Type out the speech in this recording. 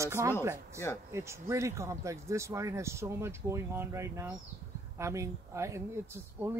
It's complex. Yeah. It's really complex. This wine has so much going on right now. I mean, and it's only